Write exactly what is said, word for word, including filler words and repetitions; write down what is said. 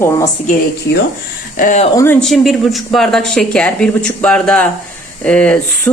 Olması gerekiyor. Ee, onun için bir buçuk bardak şeker, bir buçuk bardağı e, su.